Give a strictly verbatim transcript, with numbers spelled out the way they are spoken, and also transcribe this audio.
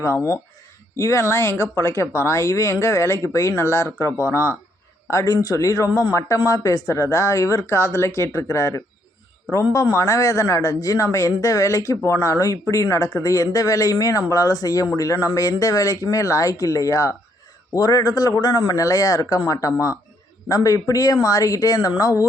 இவன்லாம் எங்கே பொழைக்க போகிறான், இவன் எங்கே வேலைக்கு போய் நல்லா இருக்கிற போகிறான் அப்படின்னு சொல்லி ரொம்ப மட்டமாக பேசுகிறதா இவர் காதில் கேட்டிருக்கிறாரு. ரொம்ப மனவேதனை அடைஞ்சு, நம்ம எந்த வேலைக்கு போனாலும் இப்படி நடக்குது, எந்த வேலையுமே நம்மளால் செய்ய முடியல, நம்ம எந்த வேலைக்குமே லாய்க்கு இல்லையா, ஒரு இடத்துல கூட நம்ம நிலையாக இருக்க மாட்டோமா, நம்ம இப்படியே மாறிக்கிட்டே இருந்தோம்னா.